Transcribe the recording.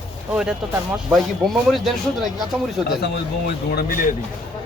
ও, এটা তো তার মশলা। ভাই কি বোম্বা মরিচ দেন শুধু নাকি কাঁচা মরিচও দেন? কাঁচামরিচ বোমরিচ দুটোটা মিলিয়ে দিই।